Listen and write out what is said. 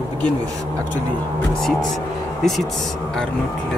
Begin with actually the seats. These seats are not